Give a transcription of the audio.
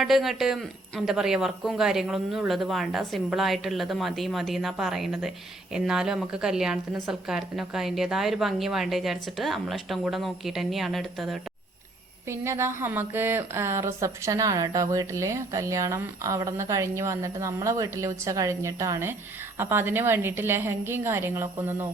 ഇങ്ങോട്ട് എന്താ പറയുക, വർക്കും കാര്യങ്ങളൊന്നും ഉള്ളത് വേണ്ട, സിമ്പിളായിട്ടുള്ളത് മതി മതി എന്നാണ് പറയണത്. എന്നാലും നമുക്ക് കല്യാണത്തിനും സൽക്കാരത്തിനൊക്കെ അതിന്റേതായൊരു ഭംഗി വേണ്ട വിചാരിച്ചിട്ട് നമ്മളിഷ്ടം കൂടെ നോക്കിയിട്ട് തന്നെയാണ് എടുത്തത് കേട്ടോ. പിന്നെ അതാ നമുക്ക് റിസപ്ഷനാണ് കേട്ടോ വീട്ടിൽ. കല്യാണം അവിടെ നിന്ന് കഴിഞ്ഞ് വന്നിട്ട് നമ്മളെ വീട്ടിൽ ഉച്ച കഴിഞ്ഞിട്ടാണ്. അപ്പോൾ അതിന് വേണ്ടിയിട്ട് ലെഹങ്കയും കാര്യങ്ങളൊക്കെ ഒന്ന്.